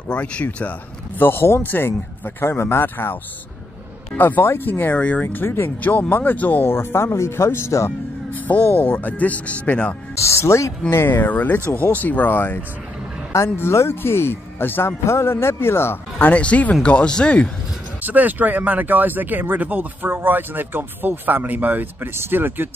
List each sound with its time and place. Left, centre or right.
0.1 s speech: left
1.1 s speech: left
4.2 s speech: left
5.3 s speech: left
6.6 s speech: left
8.3 s speech: left
10.1 s speech: left
10.9 s speech: left; by 17.5 s centre
18.0 s speech: right